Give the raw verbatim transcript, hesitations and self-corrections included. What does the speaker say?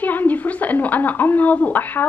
في عندي فرصة انه أنا انهض وأحاول.